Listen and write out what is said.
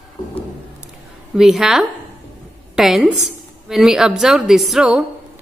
We have tens. When we observe this row,